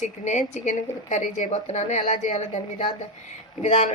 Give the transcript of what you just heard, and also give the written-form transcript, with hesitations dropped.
Chicken curry చేయబోతున్నాను. ఎలా చేయాలో దాని విధానం.